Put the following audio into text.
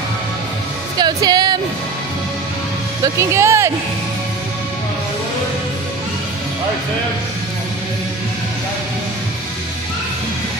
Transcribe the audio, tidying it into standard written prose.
Let's go, Tim. Looking good. All right, Tim.